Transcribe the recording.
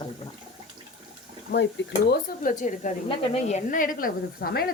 அம்மா, இப்படி க்ளோஸ் அப்ல வச்சு எடுக்காதீங்க. இல்லை கண்ணு, என்ன எடுக்கல, இது சமையல்.